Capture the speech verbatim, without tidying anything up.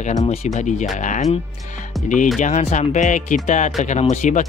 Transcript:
Terkena musibah di jalan. Jadi jangan sampai kita terkena musibah.